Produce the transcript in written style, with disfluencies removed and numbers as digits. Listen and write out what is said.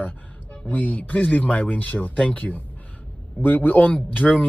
We please leave my windshield. Thank you. We own drill.